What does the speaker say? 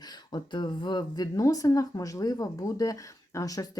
От в відносинах, можливо, буде щось.